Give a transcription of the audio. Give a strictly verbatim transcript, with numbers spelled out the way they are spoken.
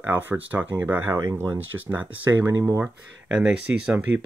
Alfred's talking about how England's just not the same anymore, and they see some people.